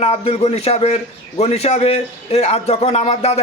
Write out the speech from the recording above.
আব্দুল গনি সাহেবের, গনি সাহেবে আর যখন আমার দাদা।